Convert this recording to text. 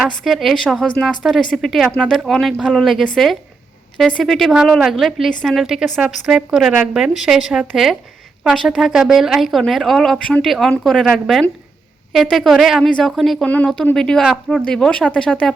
আজকের এই সহজ নাস্তা রেসিপিটি আপনাদের অনেক ভালো লেগেছে। রেসিপিটি ভালো লাগলে প্লিজ চ্যানেলটিকে সাবস্ক্রাইব করে রাখবেন, সেই সাথে পাশে থাকা বেল আইকনের অল অপশনটি অন করে রাখবেন। এতে করে আমি যখনই কোনো নতুন ভিডিও আপলোড দিব, সাথে সাথে।